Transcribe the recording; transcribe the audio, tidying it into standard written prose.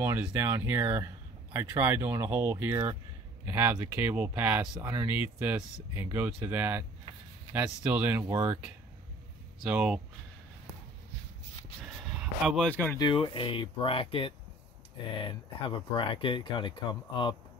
One is down here. I tried doing a hole here and have the cable pass underneath this and go to that. That still didn't work. So I was going to do a bracket and have a bracket kind of come up.